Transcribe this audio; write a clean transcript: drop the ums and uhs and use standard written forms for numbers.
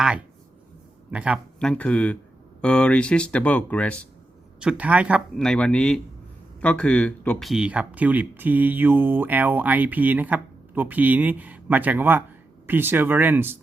นะครับ นั่นคือ irresistible grace สุดท้ายครับในวันนี้ ก็คือตัว P ครับ tulip TULIP นะครับ ตัว P นี้มาจากคำว่า perseverance.